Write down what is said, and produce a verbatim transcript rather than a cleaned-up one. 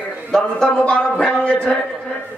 দন্ত মুবারক ভেঙেছে।